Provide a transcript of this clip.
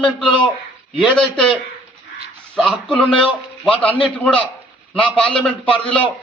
పార్లమెంట్లో ఏదైతే హక్కులు ఉన్నాయో వాటన్నిటి కూడా నా పార్లమెంట్ పరిధిలో.